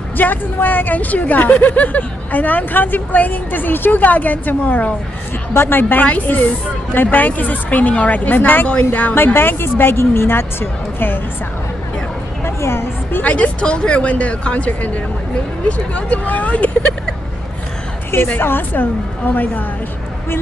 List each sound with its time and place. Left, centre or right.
0.2 s speech: left
5.5 s speech: left
9.1 s speech: left
12.4 s a sound: left
13.2 s speech: left
15.9 s speech: left
18.4 s speech: left